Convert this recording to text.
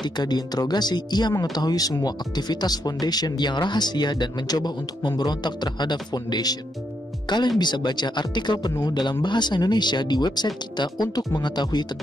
Ketika diinterogasi, ia mengetahui semua aktivitas Foundation yang rahasia dan mencoba untuk memberontak terhadap Foundation. Kalian bisa baca artikel penuh dalam bahasa Indonesia di website kita untuk mengetahui tentang